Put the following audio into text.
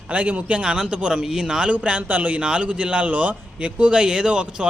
అలాగే ముఖ్యంగా అనంతపురం, ఈ 4 ప్రాంతాల్లో, ఈ 4 జిల్లాల్లో ఎక్కువగా ఏదో ఒక చోట.